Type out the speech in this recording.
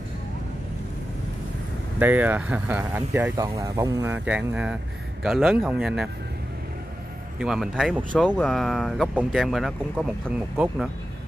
Đây ảnh chơi toàn là bông trang cỡ lớn không nha anh em. Nhưng mà mình thấy một số gốc bông trang bên nó cũng có một thân một cốt nữa.